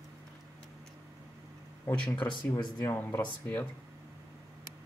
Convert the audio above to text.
Очень красиво сделан браслет.